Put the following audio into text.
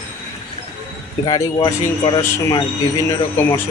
গাড়ি ওয়াশিং করার সময় বিভিন্ন রকম।